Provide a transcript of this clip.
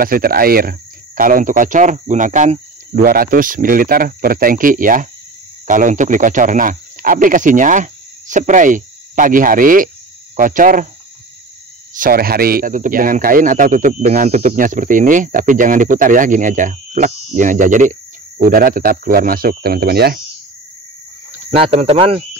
Liter air. Kalau untuk kocor gunakan 200 ml per tangki ya. Kalau untuk dikocor. Nah, aplikasinya spray pagi hari, kocor sore hari. Kita tutup dengan kain atau tutup dengan tutupnya seperti ini, tapi jangan diputar ya, gini aja, plak, gini aja. Jadi udara tetap keluar masuk teman-teman ya. Nah teman-teman,